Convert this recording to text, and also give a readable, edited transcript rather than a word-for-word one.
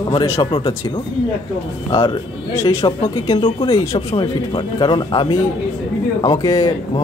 আমার এই স্বপ্নটা ছিল, আর সেই স্বপ্নকে কেন্দ্র করেই সবসময় ফিটফাট। কারণ আমাকে।